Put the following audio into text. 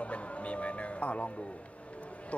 เป็น B minor ลองดู